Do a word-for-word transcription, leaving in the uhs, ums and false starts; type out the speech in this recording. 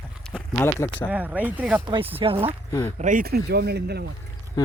ನಾಲ್ಕು ಲಕ್ಷ. ರೈತರಿಗೆ ಹತ್ತು ಪೈಸೆ ಸಿಗಲ್ಲ. ಹಾಂ. ರೈತನ ಜೋಬ್ನಲ್ಲಿಂದಲೇ ಹೋಗುತ್ತೆ.